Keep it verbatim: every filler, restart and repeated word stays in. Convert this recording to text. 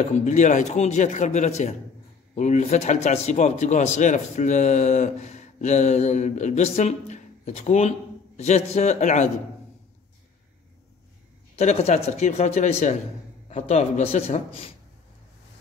باللي راهي تكون جهة الكربيراتير، والفتحة تاع ال soupape تلقاها صغيرة في البستم تكون جهة العادم. طريقه تاع التركيب خاوتي راهي ساهله، حطوها في بلاصتها.